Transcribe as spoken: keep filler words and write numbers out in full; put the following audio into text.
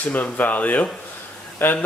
Maximum value, and